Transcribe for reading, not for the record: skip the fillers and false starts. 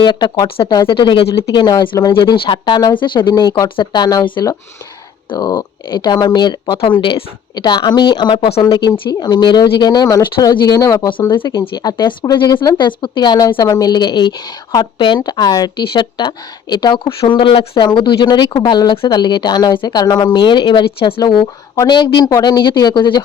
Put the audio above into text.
একটা কট সেট নেওয়া হয়েছে, এটা ঢেকিয়াজুলির থেকে নেওয়া হয়েছিল, মানে যেদিন শার্টটা আনা হয়েছে সেদিন এই কট সেটটা আনা হয়েছিল। তো এটা আমার মেয়ের প্রথম ড্রেস, এটা আমি আমার পছন্দে কিনছি, আমি মেয়েরও জিগাই নাই, মানুষটারও জিগাই নাই, আমার পছন্দ হয়েছে কিনছি। আর তেজপুরে যে গেছিলাম, তেজপুর থেকে আনা হয়েছে আমার মেয়ের লেগে এই হট প্যান্ট আর টি শার্টটা, এটাও খুব সুন্দর লাগছে, আমাকে দুইজনেরই খুব ভালো লাগছে, তার লেগে এটা আনা হয়েছে। কারণ আমার মেয়ের এবার ইচ্ছা ছিল, ও অনেক দিন পরে নিজে থেকে কইছে যে।